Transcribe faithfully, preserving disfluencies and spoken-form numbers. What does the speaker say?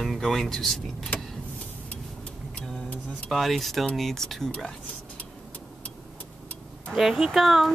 Going to sleep because this body still needs to rest. There he comes.